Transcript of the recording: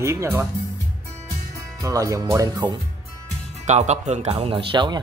Hiếm nha các bác. Nó là dòng model khủng, cao cấp hơn cả 1600 nha.